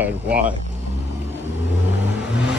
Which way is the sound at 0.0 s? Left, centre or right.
Centre.